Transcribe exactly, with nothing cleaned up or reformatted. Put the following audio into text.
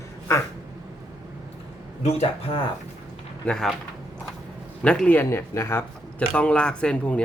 อ่ะ ดูจากภาพนะครับ นักเรียนเนี่ยนะครับจะต้องลากเส้นพวกนี้